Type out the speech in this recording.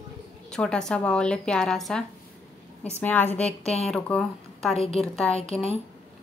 छोटा सा बाउल है, प्यारा सा। इसमें आज देखते हैं, रुको तारी गिरता है कि नहीं।